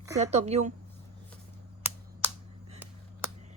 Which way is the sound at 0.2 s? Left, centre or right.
Right.